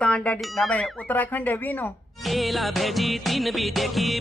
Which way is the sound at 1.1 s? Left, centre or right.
Left.